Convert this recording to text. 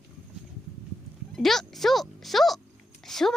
ดื้อสู้สู้สู้.